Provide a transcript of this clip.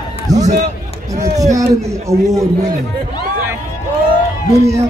He's an Academy Award winner. Many.